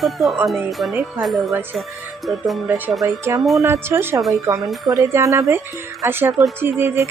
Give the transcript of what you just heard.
তো অনেক অনেক ভালোবাসা। তো তোমরা সবাই কেমন আছো সবাই কমেন্ট করে জানাবে। আশা করছি যে যে।